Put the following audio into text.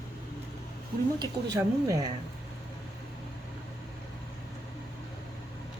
우리 몽키 꼬리 잘 먹네.